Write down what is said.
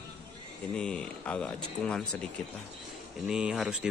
Ini agak cekungan sedikit lah. Ini harus di.